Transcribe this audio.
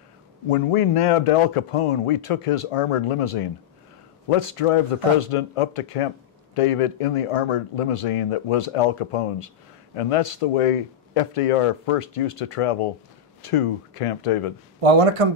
When we nabbed Al Capone, we took his armored limousine. Let's drive the president up to Camp David in the armored limousine that was Al Capone's. And that's the way FDR first used to travel to Camp David. Well, I want to come